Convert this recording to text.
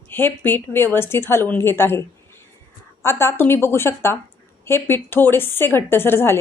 हे पीठ व्यवस्थित हलवून घेत आहे. आता तुम्ही बघू शकता, हे पीठ थोडेसे घट्टसर झाले.